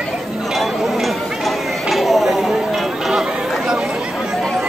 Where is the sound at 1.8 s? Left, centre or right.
Centre.